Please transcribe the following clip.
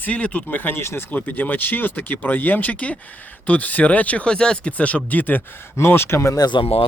Цілі, тут механічні склопідіймачі, ось такі проємчики. Тут всі речі хозяйські, це щоб діти ножками не замазали.